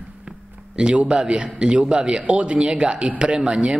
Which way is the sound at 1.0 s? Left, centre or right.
Right.